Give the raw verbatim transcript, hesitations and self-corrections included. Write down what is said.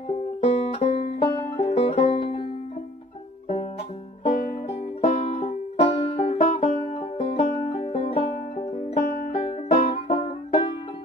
(no speech)